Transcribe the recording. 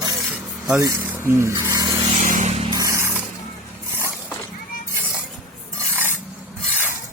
అది.